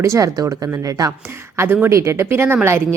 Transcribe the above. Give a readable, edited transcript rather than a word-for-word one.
ചേർത്ത് കൊടുക്കുന്നുണ്ട് കേട്ടോ. അതും കൂടി ഇട്ടിട്ട് പിന്നെ നമ്മൾ അരിഞ്ഞ്